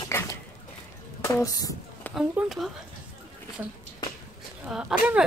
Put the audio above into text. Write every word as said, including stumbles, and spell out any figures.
Because I'm going to have some. Uh, I don't know.